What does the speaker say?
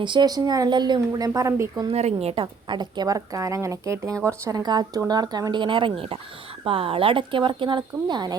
ശേഷം ഞാനെല്ലാം കൂടെ പറമ്പിക്കൊന്ന് ഇറങ്ങി കേട്ടോ. അടയ്ക്ക പറക്കാൻ അങ്ങനെയൊക്കെ ആയിട്ട് ഞങ്ങൾ കുറച്ച് നേരം കാറ്റ് കൊണ്ട് നടക്കാൻ വേണ്ടി ഇങ്ങനെ ഇറങ്ങി കേട്ടോ. അപ്പോൾ ആൾ അടയ്ക്ക പറക്കി നടക്കും, ഞാൻ.